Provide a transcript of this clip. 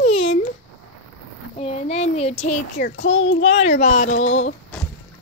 In. And then you take your cold water bottle.